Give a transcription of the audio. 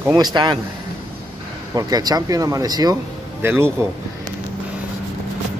¿Cómo están? Porque el Champion amaneció de lujo.